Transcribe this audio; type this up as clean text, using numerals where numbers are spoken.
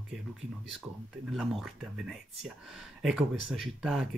Che è Luchino Visconti nella Morte a Venezia. Ecco questa città che